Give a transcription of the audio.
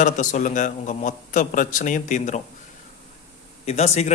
சொல்லுங்கள், உங்கள் மொத்த பிரச்சனையும் தீந்துரும். இதுதான் சீக்கிரம்.